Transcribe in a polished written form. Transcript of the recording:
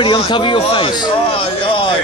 Uncover your face.